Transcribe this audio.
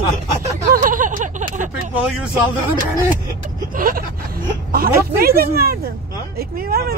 Köpek balığı gibi saldırdın beni. Aa, ekmeği de mi verdin? Ha? Ekmeği vermedin.